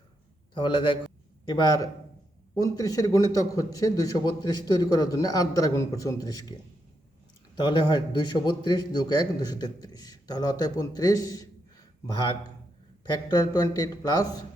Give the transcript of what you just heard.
তাহলে দেখো, এবার 29-এর গুণিতক হচ্ছে 232 তৈরি করার জন্য 8 দ্বারা গুণ করছে 29কে, তাহলে হয় 232 যোগ 1 233। তাহলে অতএব 29 ভাগ ফ্যাক্টরিয়াল 28 প্লাস।